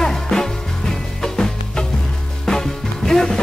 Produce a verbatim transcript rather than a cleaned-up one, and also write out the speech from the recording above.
If